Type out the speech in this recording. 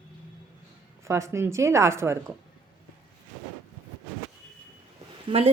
First నుంచి last వరకు. మళ్ళీ.